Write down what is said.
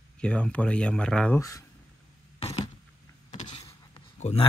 Que van por ahí amarrados. Con